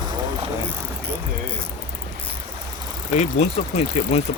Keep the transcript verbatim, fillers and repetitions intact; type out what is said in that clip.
어, 너무 길었네. 여기 몬스터 포인트예요. 몬스터.